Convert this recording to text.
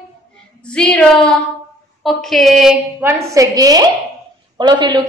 0. Okay, once again, all of you look.